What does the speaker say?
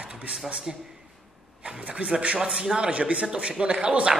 To bys vlastně, já mám takový zlepšovací návrh, že by se to všechno nechalo.